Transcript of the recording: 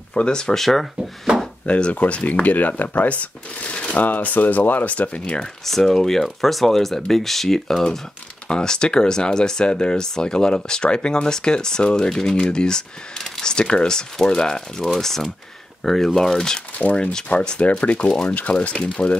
for this for sure. That is, of course, if you can get it at that price. So there's a lot of stuff in here. So we have, first of all, there's that big sheet of stickers. Now, as I said, there's like a lot of striping on this kit, so they're giving you these stickers for that, as well as some very large orange parts there. Pretty cool orange color scheme for this.